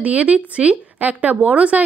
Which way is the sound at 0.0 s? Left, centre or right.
Right.